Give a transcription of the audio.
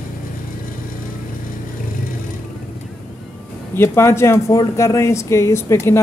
ये पांचें हम फोल्ड कर रहे हैं इसके, इस पे किनारे।